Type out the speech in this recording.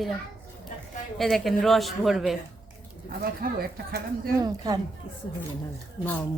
এই দেখেন রস ভরবে। আবার খাবো একটা খালাম যে। খান। কিছু হবে না। নরম।